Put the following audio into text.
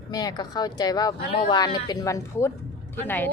แม่ก็เข้าใจว่าเมื่อวานนี้เป็นวันพุธที่ไหน